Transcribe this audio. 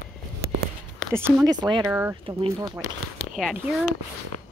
This humongous ladder the landlord like had here.